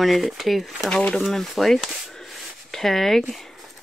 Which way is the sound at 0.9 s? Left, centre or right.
Centre.